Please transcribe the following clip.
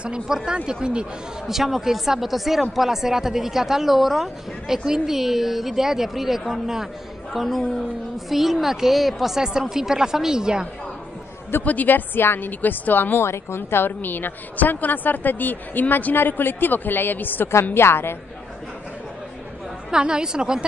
Sono importanti e quindi diciamo che il sabato sera è un po' la serata dedicata a loro e quindi l'idea è di aprire con un film che possa essere un film per la famiglia. Dopo diversi anni di questo amore con Taormina, c'è anche una sorta di immaginario collettivo che lei ha visto cambiare. Ma no, io sono contenta.